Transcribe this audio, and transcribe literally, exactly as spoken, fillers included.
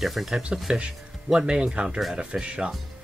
Different types of fish one may encounter at a fish shop.